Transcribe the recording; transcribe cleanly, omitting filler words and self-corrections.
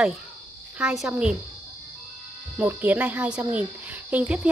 200.000. Một kiến này 200.000. Hình tiếp theo.